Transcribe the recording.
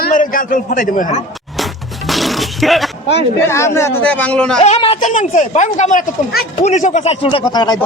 গাল টাল ফাটাই দেবো এখানে। বাংলো না। আমার হাতের মাংসে ভাঙ কামড় এত 1900 400 টাকা কথা।